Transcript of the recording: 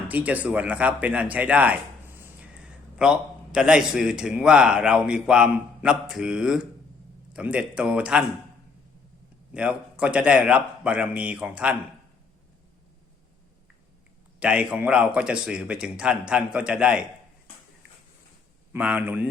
ที่จะสวดนะครับ เป็นอันใช้ได้ เพราะจะได้สื่อถึงว่าเรามีความนับถือ สมเด็จโตท่าน แล้วก็จะได้รับบารมีของท่าน ใจของเราก็จะสื่อไปถึงท่าน ท่านก็จะได้ มาหนุน